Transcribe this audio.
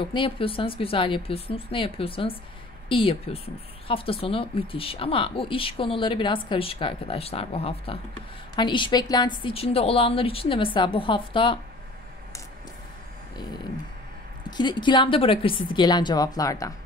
Yok. Ne yapıyorsanız güzel yapıyorsunuz. Ne yapıyorsanız iyi yapıyorsunuz. Hafta sonu müthiş. Ama bu iş konuları biraz karışık arkadaşlar bu hafta. Hani iş beklentisi içinde olanlar için de mesela bu hafta ikilemde bırakır sizi gelen cevaplarda.